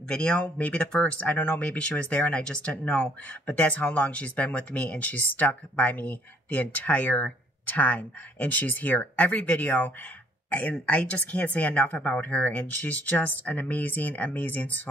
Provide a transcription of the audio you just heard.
video, maybe the first, I don't know, maybe she was there and I just didn't know, but that's how long she's been with me, and she's stuck by me the entire time, and she's here every video, and I just can't say enough about her, and she's just an amazing, amazing soul.